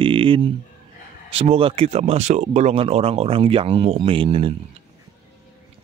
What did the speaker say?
Semoga kita masuk golongan orang-orang yang mukminin.